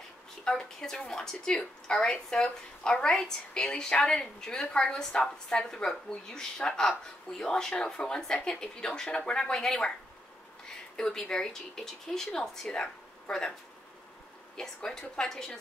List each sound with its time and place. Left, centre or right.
0.5 s speech: centre
11.0 s speech: centre
14.6 s speech: centre